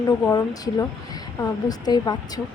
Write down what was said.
গরম ছিল, বুঝতেই পারছো।